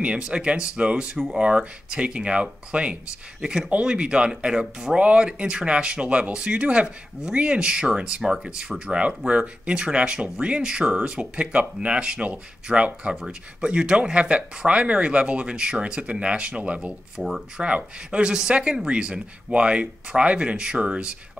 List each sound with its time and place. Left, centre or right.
0.0 s speech: right
3.3 s speech: centre
17.2 s speech: centre
17.6 s speech: right